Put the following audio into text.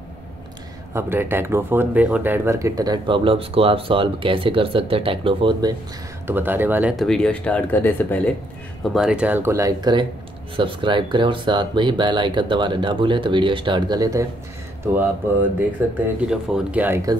अपने techno phone में और network internet problems को आप सॉल्व कैसे कर सकते हैं टेक्नो फ़ोन में, तो बताने वाले हैं। तो वीडियो स्टार्ट करने से पहले हमारे चैनल को लाइक करें, सब्सक्राइब करें और साथ में ही बेल आइकन दबाना ना भूलें। तो वीडियो स्टार्ट कर लेते हैं। तो आप देख सकते हैं कि जो फ़ोन के आइकन।